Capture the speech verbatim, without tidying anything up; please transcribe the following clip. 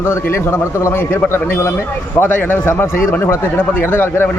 இல்லைன்னு சொன்ன மருத்துவ பேர் பெற்ற பெண்ணை குலமே வாதாய் எனவே சமர் செய்து மண்ணு குலத்தை தினப்பதி இடதுகால் வீர.